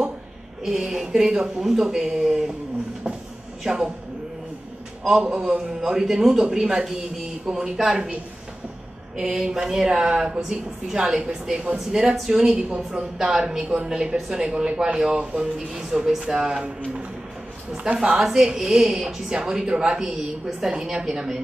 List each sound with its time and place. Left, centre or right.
0.7 s a woman's voice: centre
3.6 s a woman's voice: centre
5.0 s a woman's voice: centre
9.1 s a woman's voice: centre